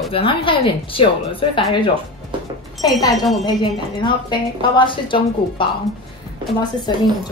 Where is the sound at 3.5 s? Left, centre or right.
Centre.